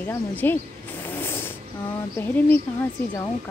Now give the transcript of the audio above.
मुझे। पहले मैं कहाँ से जाऊँ?